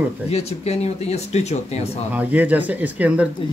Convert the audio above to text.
ये चिपके नहीं होते, ये स्टिच होते हैं साथ। हाँ, ये जैसे इसके अंदर।